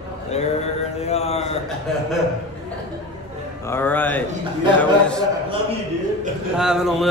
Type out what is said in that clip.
There they are. All right. Now we're just Love you, dude. Having a little.